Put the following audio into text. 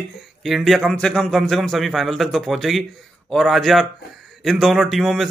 कि इंडिया कम से कम सेमीफाइनल तक तो पहुंचेगी। और आज यार इन दोनों टीमों में।